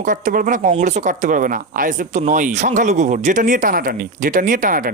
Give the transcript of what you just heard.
কাটতে পারবে না, কংগ্রেসও কাটতে পারবে না, আইএসএফ তো নয়। সংখ্যালঘু ভোট যেটা নিয়ে টানাটানি, যেটা নিয়ে টানাটানি।